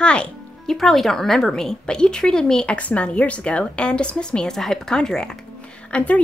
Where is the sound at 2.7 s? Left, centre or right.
Left.